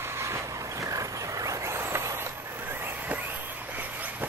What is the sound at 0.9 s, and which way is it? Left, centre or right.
Vehicle, right.